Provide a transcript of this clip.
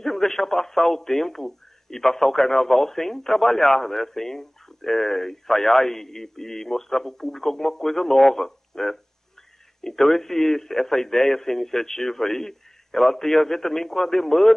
Não deixar passar o tempo e passar o carnaval sem trabalhar, né? Sem ensaiar e mostrar para o público alguma coisa nova, né? Então essa ideia, essa iniciativa aí, ela tem a ver também com a demanda.